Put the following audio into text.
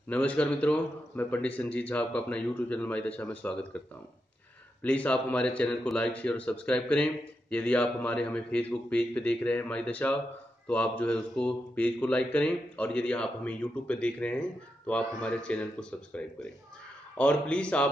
नमस्कार मित्रों, मैं पंडित संजीत झा आपका अपना YouTube channel माई दशा में स्वागत करता हूं। प्लीज़ आप हमारे चैनल को लाइक, शेयर और सब्सक्राइब करें। यदि आप हमें फेसबुक पेज पे देख रहे हैं माई दशा, तो आप जो है उसको पेज को लाइक करें, और यदि आप हमें यूट्यूब पे देख रहे हैं तो आप हमारे चैनल को सब्सक्राइब करें। और प्लीज़ आप